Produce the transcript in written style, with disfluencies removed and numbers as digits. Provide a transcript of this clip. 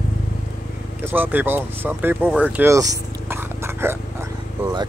Guess what, people? Some people were just lucky.